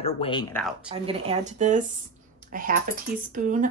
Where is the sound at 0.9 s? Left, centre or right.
Centre.